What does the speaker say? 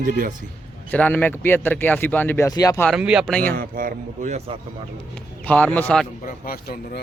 82۔ 9417581582۔ آ فارم وی اپنا ہی آ؟ ہاں، farm 2007 model. Farm 60۔ Number, first owner.